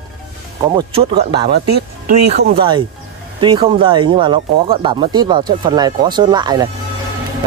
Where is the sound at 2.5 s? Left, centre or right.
Centre.